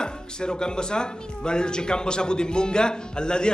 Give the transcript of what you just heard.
Ξέρω κάμποσα, βάλω και κάμποσα από την μούγκα, αλλά.